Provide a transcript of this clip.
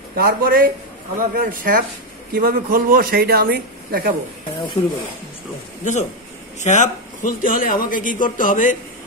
তারপরে আমাকে শ্যাপ কিভাবে খুলবো সেইটা আমি দেখাবো। শুরু করবো। বুঝছো? শ্যাপ খুলতে হলে আমাকে কি করতে হবে?